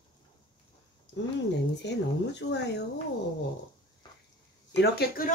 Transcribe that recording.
냄새 너무 좋아요. 이렇게 끓어.